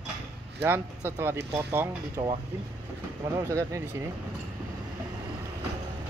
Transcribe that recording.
Dan setelah dipotong, dicowakin, teman-teman bisa lihat nih di sini.